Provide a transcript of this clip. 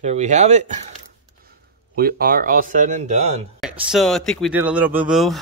There we have it. We are all said and done. So I think we did a little boo-boo.